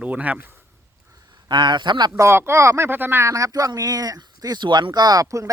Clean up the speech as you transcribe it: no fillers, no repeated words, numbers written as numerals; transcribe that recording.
ดูนะครับ สำหรับดอกก็ไม่พัฒนานะครับ ช่วงนี้ที่สวนก็เพิ่งได้